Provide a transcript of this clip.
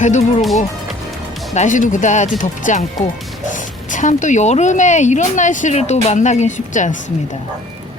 배도 부르고 날씨도 그다지 덥지 않고 참 또 여름에 이런 날씨를 또 만나긴 쉽지 않습니다.